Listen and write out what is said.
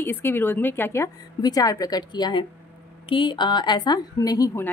इसके विरोध में क्या किया, विचार प्रकट किया है कि ऐसा नहीं होना।